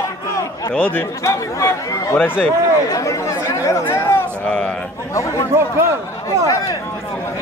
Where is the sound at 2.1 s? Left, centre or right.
Left.